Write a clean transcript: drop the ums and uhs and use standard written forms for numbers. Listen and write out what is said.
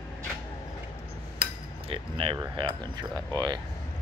It never happens that way.